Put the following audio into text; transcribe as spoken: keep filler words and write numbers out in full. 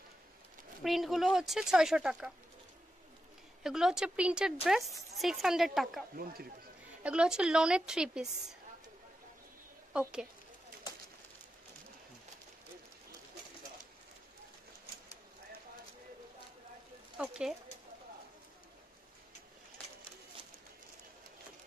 প্রিন্টগুলো হচ্ছে ছয়শো টাকা। এগুলো হচ্ছে printed dress six hundred টাকা। এগুলো হচ্ছে লোনের three piece. ওকে ওকে।